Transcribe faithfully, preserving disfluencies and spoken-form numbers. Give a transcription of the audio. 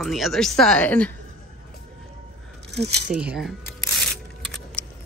On the other side. Let's see here.